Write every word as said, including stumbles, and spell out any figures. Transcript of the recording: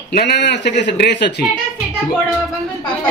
ନା ନା ନା, ସେଠି ଡ୍ରେସ୍ ଅଛି। ସେଟା ସେଟା ବଡ ବାବାଙ୍କ।